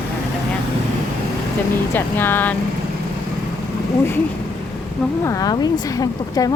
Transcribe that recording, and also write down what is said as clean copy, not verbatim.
ตรงเนี้ย จะมีจัดงาน อุ้ย น้องหมาวิ่งแซงตกใจมาก